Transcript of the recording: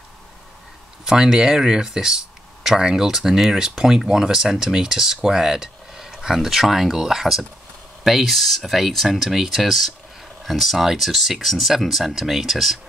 Find the area of this triangle to the nearest 0.1 of a centimetre squared, and the triangle has a base of 8 centimetres and sides of 6 and 7 centimetres.